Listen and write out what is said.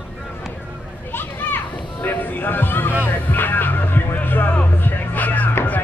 Nipsey Hussle, check me out. You in trouble, check me out.